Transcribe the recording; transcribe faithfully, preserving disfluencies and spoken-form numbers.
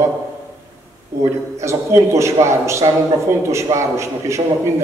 Hogy ez a fontos város, számunkra fontos városnak, és annak minden